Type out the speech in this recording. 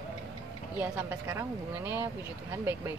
Ya sampai sekarang hubungannya puji Tuhan baik-baik.